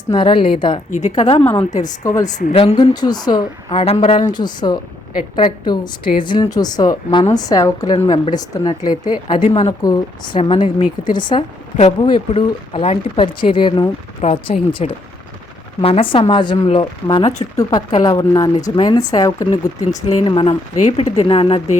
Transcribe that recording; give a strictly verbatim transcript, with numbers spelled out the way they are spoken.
చేస్తున్నారా లేదా? ఇది కదా మనం తెలుసుకోవాల్సింది. రంగును చూసో, ఆడంబరాలను చూసో, అట్రాక్టివ్ స్టేజ్లను చూసో మనం సేవకులను వెంబడిస్తున్నట్లయితే అది మనకు శ్రమని మీకు తెలుసా? ప్రభు ఎప్పుడు అలాంటి పరిచర్యను ప్రోత్సహించడు. మన సమాజంలో మన చుట్టుపక్కల ఉన్న నిజమైన సేవకుని గుర్తించలేని మనం రేపటి దినాన.